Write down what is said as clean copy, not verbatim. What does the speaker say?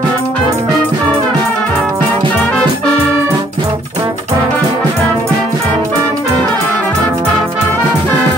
(no speech)